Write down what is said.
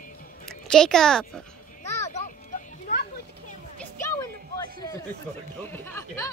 Jacob. No, don't, do not put the camera. Just go in the bushes.